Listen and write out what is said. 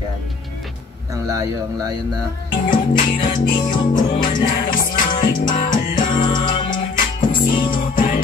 Yan. Ang layo na.